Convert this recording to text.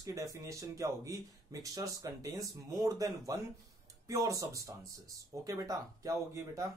की डेफिनेशन क्या होगी? Mixtures contains more than one pure substances. Okay बेटा, क्या होगी बेटा?